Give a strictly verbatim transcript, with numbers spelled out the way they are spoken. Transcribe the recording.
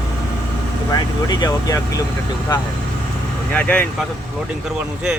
તો અહીંથી વટી જાવ, અગિયાર કિલોમીટર જેવું થાય. તો ત્યાં જઈને પાછું લોડિંગ કરવાનું છે.